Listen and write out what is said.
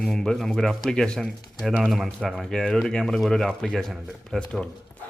മുമ്പ് നമുക്കൊരു ആപ്ലിക്കേഷൻ ഏതാണെന്ന് മനസ്സിലാക്കണം. ഓരോ ക്യാമറയ്ക്ക് ഓരോരോ ആപ്ലിക്കേഷൻ ഉണ്ട് പ്ലേ സ്റ്റോറിൽ.